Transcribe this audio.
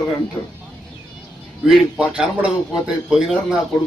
అంటారు. వీడికి కనబడకపోతే పోయినారు నా కొడుకు.